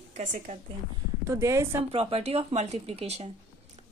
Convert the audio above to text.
कैसे करते हैं। तो there is some property of multiplication.